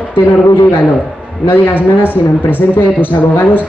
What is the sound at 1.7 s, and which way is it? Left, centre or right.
Speech, left.